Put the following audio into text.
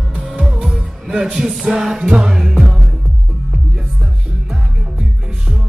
На часах 00. Я старше на год, ты пришел.